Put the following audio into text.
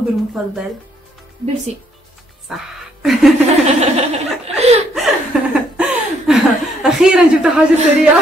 المفضل؟ بيبسي. صح. أخيرا جبت حاجة سريعة.